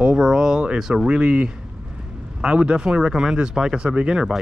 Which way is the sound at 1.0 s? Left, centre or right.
Right.